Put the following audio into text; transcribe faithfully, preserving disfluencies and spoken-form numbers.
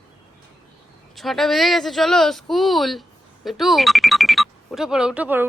ছটা বেজে গেছে, চলো স্কুল। বেটু, উঠে পড়ো, উঠে পড়ো।